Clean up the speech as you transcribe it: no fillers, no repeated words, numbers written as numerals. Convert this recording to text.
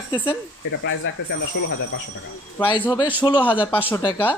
রাখতেছেন? এটা প্রাইস রাখতেছি আমরা 16,500 টাকা। প্রাইস হবে 16,500 টাকা।